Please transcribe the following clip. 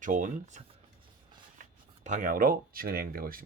좋은 방향으로 진행되고 있습니다.